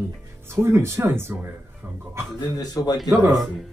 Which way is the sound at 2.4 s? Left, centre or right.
Left.